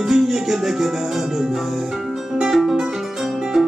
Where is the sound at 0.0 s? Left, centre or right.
Centre.